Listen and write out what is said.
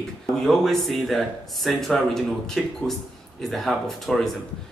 We always say that Central Region or Cape Coast is the hub of tourism.